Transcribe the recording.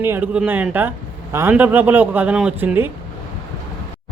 అడుగుతున్నాయంట. ఆంధ్రప్రభలో ఒక కథనం వచ్చింది.